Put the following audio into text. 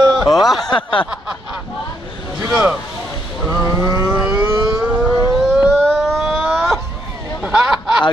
Ó. De novo.